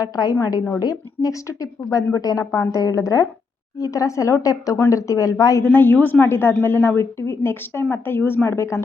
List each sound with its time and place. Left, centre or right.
0.0 s speech: left
1.8 s speech: left
2.1 s speech: left
5.6 s a woman's voice: left